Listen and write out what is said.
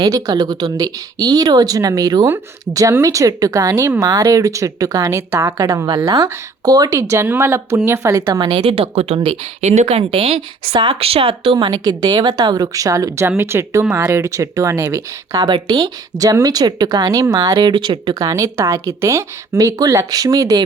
అనేది కలుగుతుంది. ఈ రోజున మీరు జమ్మి చెట్టు కానీ మారేడు చెట్టు కానీ తాకడం వల్ల కోటి జన్మల పుణ్య ఫలితం అనేది దక్కుతుంది. ఎందుకంటే సాక్షాత్తు మనకి దేవతా వృక్షాలు జమ్మి చెట్టు, మారేడు చెట్టు అనేవి. కాబట్టి జమ్మి చెట్టు కానీ మారేడు చెట్టు కానీ తాకితే మీకు లక్ష్మీదేవి.